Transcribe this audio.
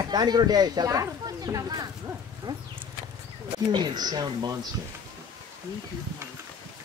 దానికి రెండు యాభై చిల్లర. Experience Sound Monster.